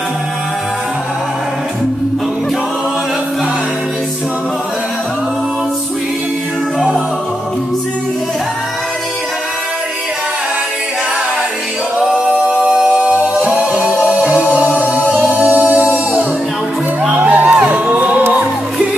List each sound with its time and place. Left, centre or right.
12.6 s music: right
17.2 s music: right